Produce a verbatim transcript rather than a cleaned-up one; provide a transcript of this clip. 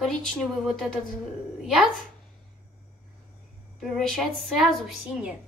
Коричневый вот этот яд превращается сразу в синее.